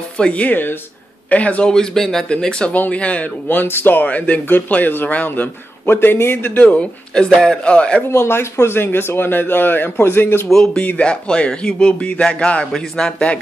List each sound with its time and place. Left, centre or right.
0.3 s a man's voice: left
1.7 s a man's voice: centre
2.2 s speech: centre
3.4 s a man's voice: left
6.6 s speech: left
8.1 s speech: left
10.5 s a man's voice: centre
10.8 s a man's voice: left